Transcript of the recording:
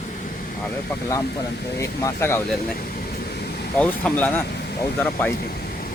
आलोय पाक लांबपर्यंत, एक मासा गावलेला नाही. पाऊस थांबला ना, पाऊस जरा पाहिजे.